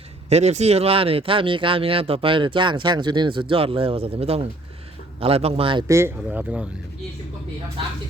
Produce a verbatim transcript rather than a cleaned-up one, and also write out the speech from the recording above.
เฮด FC เพิ่นว่านี่ถ้ามีการมีงานต่อไปเนี่ยจ้างช่างชุดนี้นี่สุดยอดเลยว่าแต่ไม่ต้องอะไรมากมายเป๊ะนะครับพี่น้อง ยี่สิบกว่าปีครับสามสิบ.